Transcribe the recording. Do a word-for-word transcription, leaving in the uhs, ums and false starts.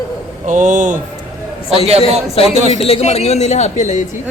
ഓ, okay, അപ്പോ സൈത്ത് വീട്ടിലേക്ക് മടങ്ങി വന്നില്ല, ഹാപ്പി അല്ലേ ചേച്ചി?